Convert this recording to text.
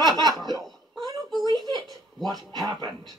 Colonel. I don't believe it. What happened?